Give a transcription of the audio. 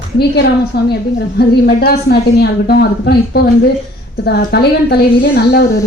VK. Ramaswamy அப்படிங்கிற மாதிரி மெட்ராஸ் மேட்டினியாக இருக்கட்டும், அதுக்கப்புறம் இப்போ வந்து தலைவன் தலைவியிலே நல்ல ஒரு